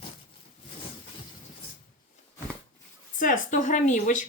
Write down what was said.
Це 100 грамівочка.